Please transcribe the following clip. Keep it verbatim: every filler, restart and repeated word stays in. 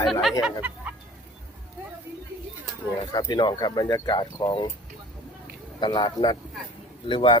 หลายแห่งครับ นี่ครับพี่น้องครับบรรยากาศของ ตลาดนัด หรือว่า